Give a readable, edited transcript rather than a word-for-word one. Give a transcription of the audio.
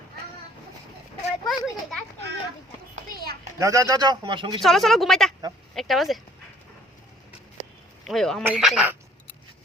যাও যাও যাও যাও, আমার সঙ্গে। চলো চলো, ঘুমাইতা, 1টা বাজে। ওই আমার।